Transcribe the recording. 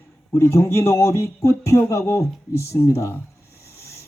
우리 경기농업이 꽃 피어가고 있습니다.